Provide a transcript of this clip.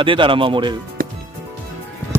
出たら守れる。